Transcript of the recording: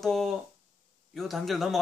또 요 단계를 넘어가.